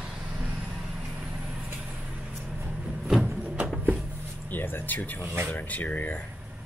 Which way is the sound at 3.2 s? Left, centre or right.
Centre.